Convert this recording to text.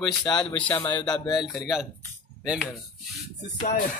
Gostado, vou chamar aí o WL, tá ligado? Vem, mano. Se saia.